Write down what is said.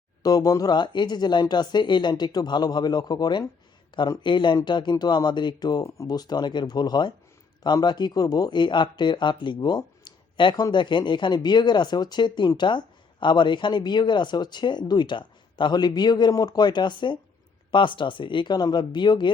তো বন্ধুরা, এই যে লাইনটা আছে এই লাইনটা একটু ভালোভাবে লক্ষ্য করেন, কারণ এই লাইনটা কিন্তু আমাদের একটু বুঝতে অনেকের ভুল হয়। তো আমরা কি করব, এই 8-এর 8 লিখব। এখন দেখেন এখানে বিয়োগের আছে হচ্ছে 3টা, আবার এখানে বিয়োগের আছে হচ্ছে 2টা। তাহলে বিয়োগের মোট কয়টা আছে? 5টা আছে। এই কারণে আমরা বিয়োগের